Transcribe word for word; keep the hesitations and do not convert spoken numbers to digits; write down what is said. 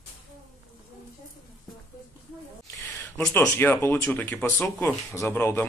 Ну что ж, я получил таки посылку, забрал домой.